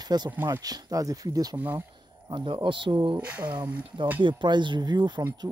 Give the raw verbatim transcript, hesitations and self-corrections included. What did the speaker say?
First of March. That's a few days from now. And uh, also, um, there will be a price review from two.